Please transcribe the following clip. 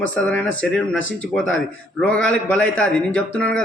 వస్తుంది? శరీరం నశించిపోతుంది, రోగాలకు బలవుతుంది. నేను చెప్తున్నాను కదా.